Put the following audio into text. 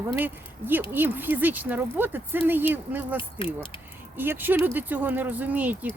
Їм фізична робота це не є не властиво. І якщо люди цього не розуміють, їх